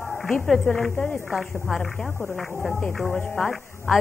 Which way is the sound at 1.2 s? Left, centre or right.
Centre.